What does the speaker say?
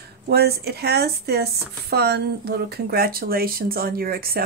was it has this fun little congratulations on your